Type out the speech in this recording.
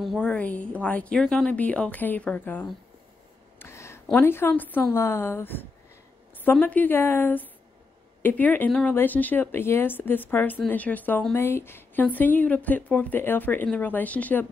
Worry. Like, you're going to be okay, Virgo. When it comes to love, some of you guys, if you're in a relationship, yes, this person is your soulmate. Continue to put forth the effort in the relationship.